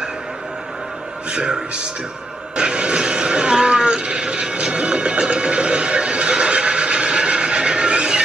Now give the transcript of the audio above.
Very still.